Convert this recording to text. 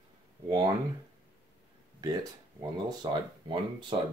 One bit, one little side, one side.